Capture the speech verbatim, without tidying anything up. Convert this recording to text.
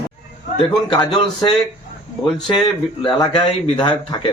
দেখুন, কাজল শেখ বলছে এলাকায় বিধায়ক থাকে।